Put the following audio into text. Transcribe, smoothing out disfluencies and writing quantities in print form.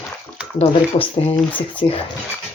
Добре по стегенцях цих.